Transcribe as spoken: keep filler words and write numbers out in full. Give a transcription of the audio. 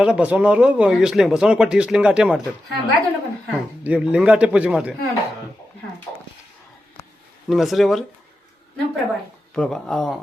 ಬಸವಣ್ಣವರು ಇಷ್ಟಲಿಂಗ, ಬಸವಣ್ಣ ಕೊಟ್ಟು ಇಷ್ಟಲಿಂಗ ಆಟೆ ಮಾಡ್ತೀರಿ. ಹಾಂ, ಬಾದೊಂಡಪ್ಪನ ಹಾಂ. ಈ ಲಿಂಗ ಆಟೆ ಪೂಜೆ ಮಾಡ್ತೀವಿ. ಹಾಂ ಹಾಂ. ನಿಮ್ಮ ಹೆಸರು ಯಾವ್ರಿ? ನಮ್ಮ ಪ್ರಭಾರಿ. ಪ್ರಭಾ.